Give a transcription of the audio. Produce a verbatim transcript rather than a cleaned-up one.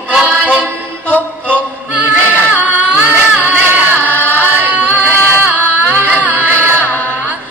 കാലം.